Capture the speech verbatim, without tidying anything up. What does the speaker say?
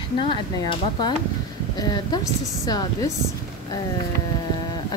إحنا عندنا يا بطل الدرس السادس.